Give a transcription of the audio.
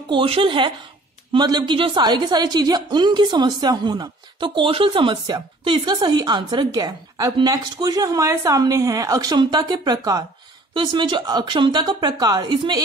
कौशल है मतलब कि जो सारे के सारी चीजें उनकी समस्या होना, तो कौशल समस्या। तो इसका सही आंसर है गै। अब नेक्स्ट क्वेश्चन हमारे सामने है अक्षमता के प्रकार। तो इसमें जो अक्षमता का प्रकार, इसमें।